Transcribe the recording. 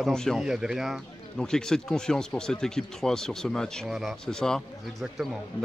Confiant. Il n'y avait rien. Donc excès de confiance pour cette équipe 3 sur ce match. Voilà. C'est ça? Exactement.